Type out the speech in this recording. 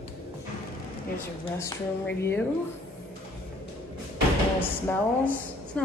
Here's your restroom review. It smells. It's not